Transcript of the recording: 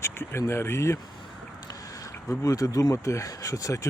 Енергії. Ви будете думати, що це.